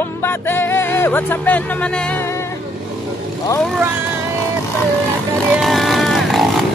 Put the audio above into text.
Kumbate, what's up naman eh? Alright, talaga.